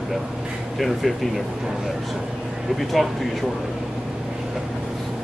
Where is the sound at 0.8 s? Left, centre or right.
Centre.